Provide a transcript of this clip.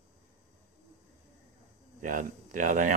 Трябва да.